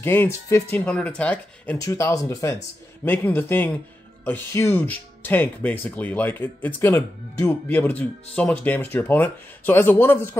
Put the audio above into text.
Gains 1500 attack and 2000 defense, making the thing a huge tank, basically. Like, it's gonna be able to do so much damage to your opponent. So as a one of, this card